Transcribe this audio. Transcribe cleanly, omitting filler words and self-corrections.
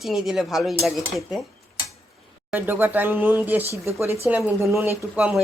চিনি দিলে ভালোই লাগে খেতে। ডোগাটা আমি নুন দিয়ে সিদ্ধ করেছিলাম, কিন্তু নুন একটু কম হয়ে।